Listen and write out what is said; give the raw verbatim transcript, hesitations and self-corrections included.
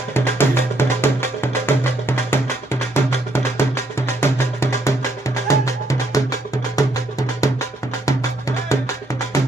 (no speech)